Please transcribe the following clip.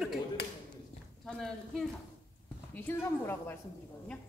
저는 흰선, 이 흰선보라고 말씀드리거든요.